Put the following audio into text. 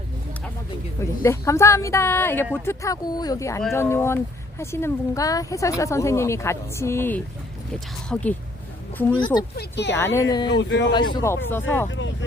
여기. 네, 감사합니다. 이게 보트 타고 여기 안전요원 하시는 분과 해설사 선생님이 같이 이렇게 저기 구문소 저기 안에는 들어갈 수가 없어서.